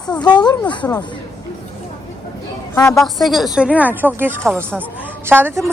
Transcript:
Hızlı olur musunuz? Ha bak size söyleyeyim yani çok geç kalırsınız. Şehadet'in bu.